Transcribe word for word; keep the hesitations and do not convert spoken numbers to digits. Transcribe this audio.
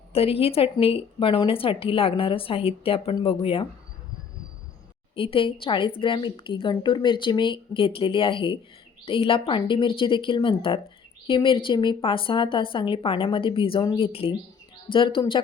तर ही चटणी बनवण्यासाठी लागणारं साहित्य आपण बघूया. इथे चाळीस ग्रॅम इतकी गुंटूर मिरची मी घेतलेली आहे. हिला पांडी मिरची देखील म्हणतात. ही मिरची मी पाच सहा तास चांगली पाण्यामध्ये भिजवून घेतली. जर तुमच्या